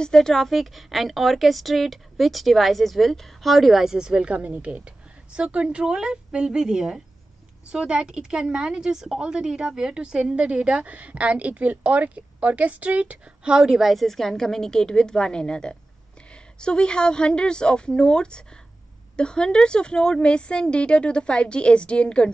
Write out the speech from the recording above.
The traffic and orchestrate which devices will, how devices will communicate. So controller will be there so that it can manage all the data, where to send the data, and it will orchestrate how devices can communicate with one another. So we have hundreds of nodes. The hundreds of nodes may send data to the 5G SDN.